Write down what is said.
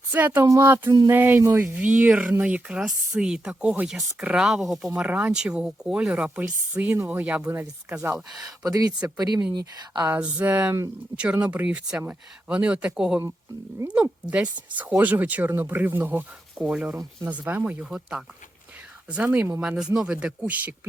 Це томат неймовірної краси, такого яскравого помаранчевого кольору, апельсинового, я би навіть сказала. Подивіться, порівняні з чорнобривцями. Вони от такого, ну, десь схожого чорнобривного кольору. Назвемо його так. За ним у мене знову йде кущик.